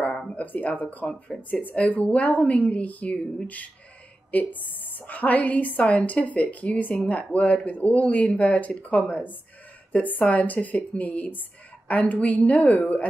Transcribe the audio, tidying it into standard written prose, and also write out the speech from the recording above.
Of the other conference. It's overwhelmingly huge. It's highly scientific, using that word with all the inverted commas that scientific needs. And we know,